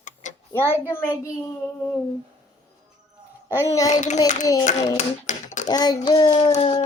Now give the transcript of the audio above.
Yardım edin. Yardım edin. Yardım.